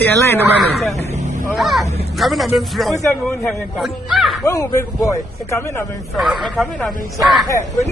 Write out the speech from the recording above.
Yɛ line no ma no. Kame na memfrɛ wo. Wo sɛ me wo nua nka. Wohu big boy. Nkame na memfrɛ wo. Nkame na menkyɛ. Hey.